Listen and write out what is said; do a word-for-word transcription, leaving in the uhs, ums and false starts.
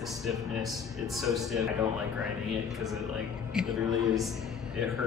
The stiffness, it's so stiff. I don't like riding it because it like literally is, it hurts.